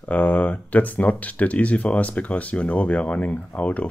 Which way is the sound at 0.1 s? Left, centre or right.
Left.